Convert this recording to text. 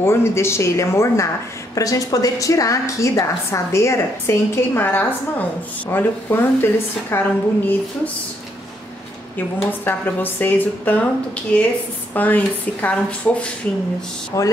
Forno e deixei ele amornar pra gente poder tirar aqui da assadeira sem queimar as mãos. Olha o quanto eles ficaram bonitos. Eu vou mostrar pra vocês o tanto que esses pães ficaram fofinhos. Olha.